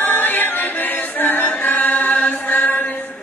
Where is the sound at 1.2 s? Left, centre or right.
Left.